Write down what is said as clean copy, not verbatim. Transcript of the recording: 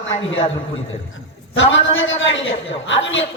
नाही अजून कुणीतरी समाधान आहे का गाडी घेतल्यावर? अजून एक.